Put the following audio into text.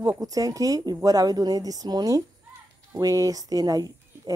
Bɔku tɛnki wi brɔda we donet dis mɔni, we ste na